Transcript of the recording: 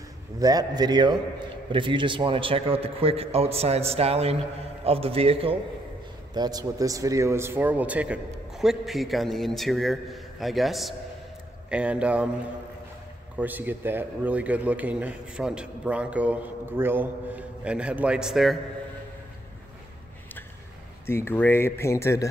that video. But if you just want to check out the quick outside styling of the vehicle, that's what this video is for. We'll take a quick peek on the interior, I guess. And of course you get that really good looking front Bronco grille and headlights there. The gray painted